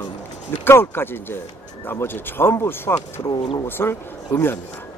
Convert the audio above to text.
늦가을까지 이제 나머지 전부 수확 들어오는 것을 의미합니다.